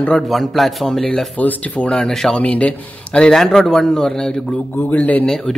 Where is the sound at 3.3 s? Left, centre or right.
Centre.